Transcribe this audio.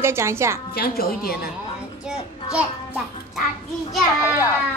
再讲一下。讲久一点呢。